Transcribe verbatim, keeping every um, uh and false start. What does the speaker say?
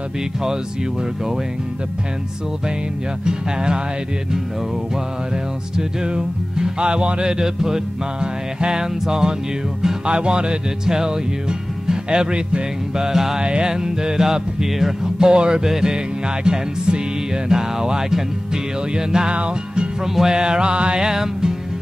Because you were going to Pennsylvania, and I didn't know what else to do. I wanted to put my hands on you. I wanted to tell you everything, but I ended up here orbiting. I can see you now, I can feel you now from where I am.